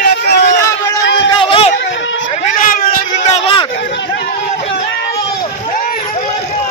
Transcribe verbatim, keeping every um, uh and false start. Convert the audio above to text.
Sharmila madam Zindabad.